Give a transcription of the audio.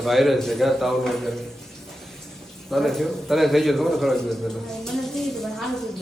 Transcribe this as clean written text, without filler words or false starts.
Virus છે ક્યાં તાવનો અત્યારે. તને થયો? તને થઈ ગયો ખબર થોડા દિવસ પહેલા? મને થઈ ગયું પણ સારું થઈ.